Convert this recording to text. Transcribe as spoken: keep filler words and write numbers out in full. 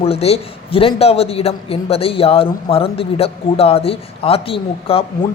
பொழுதே இரண்டாவது இடம் என்பதை யாரும் மறந்துவிடக்கூடாது. அதிமுக மூன்று.